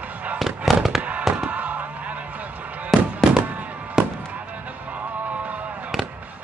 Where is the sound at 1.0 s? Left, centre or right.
Right.